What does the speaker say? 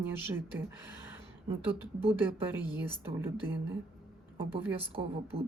Жити. Ну, тут буде переїзд у людини. Обов'язково буде.